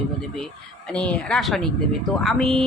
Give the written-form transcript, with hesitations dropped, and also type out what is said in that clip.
দেবে, মানে রাসায়নিক দেবে। তো আমি